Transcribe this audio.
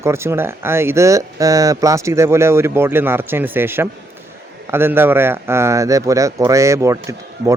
കുറച്ചും കൂടെ ഇത് പ്ലാസ്റ്റിക് ഇതേപോലെ ഒരു ബോട്ടിൽ നിറച്ചതിന് ശേഷം അതെന്താ പറയുക, ഇതേപോലെ കുറേ ബോട്ടിൽ.